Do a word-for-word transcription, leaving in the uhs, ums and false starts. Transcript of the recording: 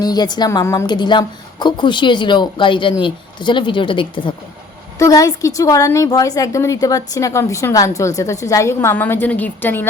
নিয়ে গেছিলাম, মাম্মামকে দিলাম, খুব খুশি হয়েছিল গাড়িটা নিয়ে। তো চলো ভিডিওটা দেখতে থাকো। তো গাইজ কিছু করার নেই, ভয়েস একদমই দিতে পারছি না কারণ ভীষণ গান চলছে। তো যাই হোক, মাম্মামের জন্য গিফটটা নিলাম।